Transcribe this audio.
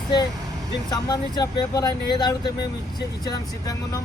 దీనికి సంబంధించిన పేపర్ ఆయన ఏది అడిగితే మేము ఇచ్చేదానికి సిద్ధంగా ఉన్నాం.